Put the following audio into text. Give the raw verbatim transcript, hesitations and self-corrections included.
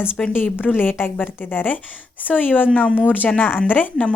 Husband ಇಬ್ಬರು ಲೇಟಾಗಿ ಬರ್ತಿದ್ದಾರೆ. ಸೊ ಇವಾಗ ನಾವು ಮೂರು ಜನ ಅಂದರೆ ನಮ್ಮ.